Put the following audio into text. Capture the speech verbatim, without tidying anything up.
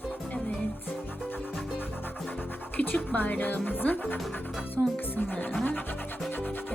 Evet. Küçük bayrağımızın son kısımlarına.